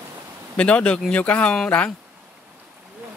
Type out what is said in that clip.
Bên đó được nhiều cá không Đáng?